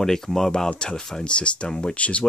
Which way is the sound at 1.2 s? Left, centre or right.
Left.